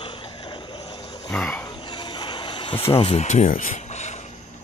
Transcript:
Wow. That sounds intense.